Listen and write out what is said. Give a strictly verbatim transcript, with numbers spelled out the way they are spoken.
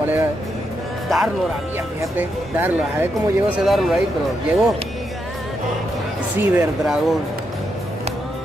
Era? Darlor había, fíjate. Darlor, a ver cómo llegó ese Darlor ahí, pero llegó. Ciberdragón.